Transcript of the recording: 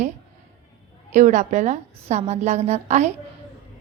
एवढं आपल्याला सामान लागणार आहे.